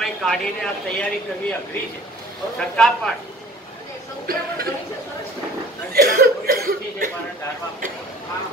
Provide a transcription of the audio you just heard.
કાઢીને આ તૈયારી કરવી અઘરી છે, છતાં પણ સંખ્યા થોડી ઓછી છે મારા ધારવા.